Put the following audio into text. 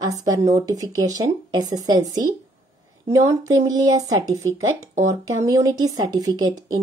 As per notification, SSLC, non-creamy layer certificate or community certificate in.